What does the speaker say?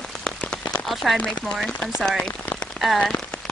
I'll try and make more. I'm sorry.